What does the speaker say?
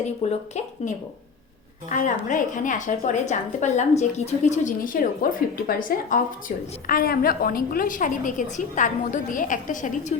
উপলক্ষে নেব। আর আমরা এখানে আসার পরে জানতে পারলাম যে কিছু কিছু জিনিসের ওপর 50% অফ চলছে। আর আমরা অনেকগুলোই শাড়ি দেখেছি, তার মধ্য দিয়ে একটা শাড়ি চুজ।